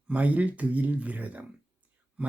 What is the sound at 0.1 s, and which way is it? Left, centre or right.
Speech, right.